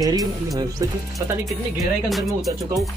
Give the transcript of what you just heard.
पता नहीं कितनी गहराई के अंदर मैं उतर चुका हूँ।